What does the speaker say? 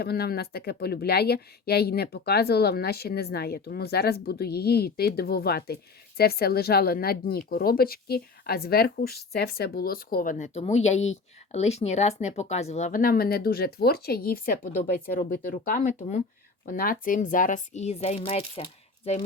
Вона в нас таке полюбляє, я їй не показувала, вона ще не знає, тому зараз буду її йти дивувати. Це все лежало на дні коробочки, а зверху ж це все було сховане, тому я їй лишній раз не показувала. Вона в мене дуже творча, їй все подобається робити руками, тому вона цим зараз і займеться.